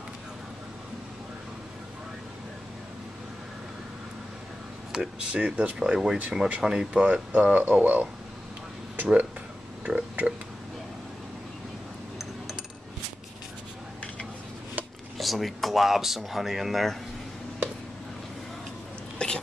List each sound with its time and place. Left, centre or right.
4.9 s speech: centre
5.3 s speech: right
6.6 s speech: centre
6.9 s speech: right
8.9 s a sound: right
15.1 s speech: centre
19.1 s a sound: centre